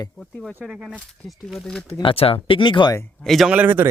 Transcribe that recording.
প্রতি বছর এখানে ফিস্টি করতে যে। আচ্ছা, পিকনিক হয় এই জঙ্গলের ভেতরে।